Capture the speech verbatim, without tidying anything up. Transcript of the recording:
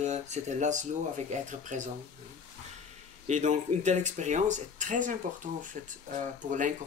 C'était Laszlo avec être présent. Et donc, une telle expérience est très importante en fait euh, pour l'incorporation.